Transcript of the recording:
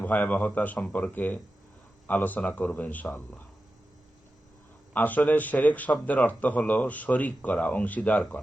ভয়াবহতা সম্পর্কে আলোচনা করব ইনশাআল্লাহ। আসলে শিরক শব্দের অর্থ হলো শরিক করা, অংশীদার করা।